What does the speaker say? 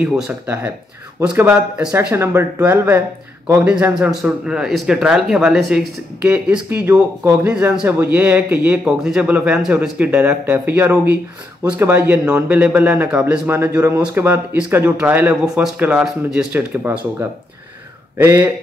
हो सकता है। उसके बाद सेक्शन नंबर 12 है कॉग्निजेंस, इसके ट्रायल के हवाले से कि इसकी जो कॉग्निजेंस है वो ये है कि ये कॉग्निजेबल ऑफेंस है और इसकी डायरेक्ट FIR होगी। उसके बाद ये नॉन बेलेबल है, नाकाबिल ज़मानत जुर्म है। उसके बाद इसका जो ट्रायल है वो first class magistrate के पास होगा।